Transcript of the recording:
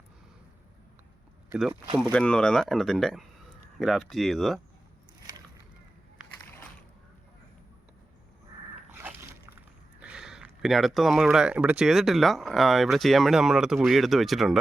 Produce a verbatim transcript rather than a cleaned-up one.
ഇത് കുമ്പുക്കൻ എന്ന് പറയുന്ന ഇനത്തിന്റെ ഗ്രാഫ്റ്റ് ചെയ്തത്. പിന്നെ അടുത്ത് നമ്മളിവിടെ ഇവിടെ ചെയ്തിട്ടില്ല, ഇവിടെ ചെയ്യാൻ വേണ്ടി നമ്മളടുത്ത് കുഴിയെടുത്ത് വെച്ചിട്ടുണ്ട്.